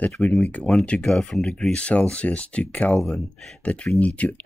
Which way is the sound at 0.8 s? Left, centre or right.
Centre.